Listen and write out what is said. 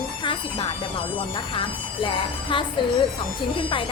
50 บาทแบบเหมารวมนะคะ และถ้าซื้อ 2 ชิ้นขึ้นไป